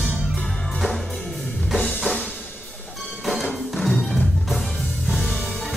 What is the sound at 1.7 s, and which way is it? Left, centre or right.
Drum kit, centre.